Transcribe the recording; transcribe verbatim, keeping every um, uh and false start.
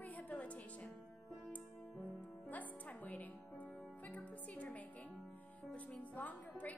Rehabilitation. Less time waiting, quicker procedure making, which means longer break.